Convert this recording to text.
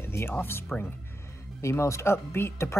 The Offspring, the most upbeat, depressing.